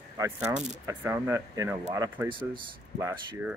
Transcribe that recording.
I found that in a lot of places last year.